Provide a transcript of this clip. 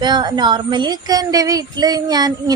ഇപ്പോൾ നോർമലി ഒക്കെ എന്റെ വീട്ടിൽ ഞാൻ.